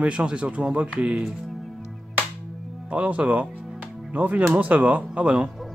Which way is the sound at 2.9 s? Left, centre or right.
Right.